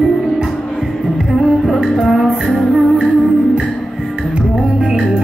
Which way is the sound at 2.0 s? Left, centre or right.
Right.